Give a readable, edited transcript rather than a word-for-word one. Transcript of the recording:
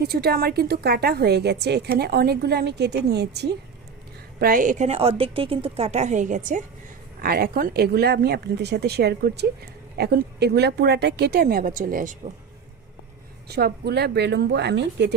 কিছুটা আমার কিন্তু কাটা হয়ে গেছে, এখানে অনেকগুলো আমি কেটে নিয়েছি, প্রায় এখানে অর্ধেকটাই কিন্তু কাটা হয়ে গেছে। আর এখন এগুলো আমি আপনাদের সাথে শেয়ার করছি। এখন এগুলা পুরাটা কেটে আমি আবার চলে আসব। সবগুলা বেলম্ব আমি কেটে